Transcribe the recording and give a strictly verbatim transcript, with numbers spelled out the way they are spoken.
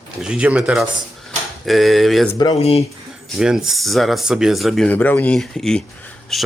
Już idziemy teraz, yy, jest brownie, więc zaraz sobie zrobimy brownie i.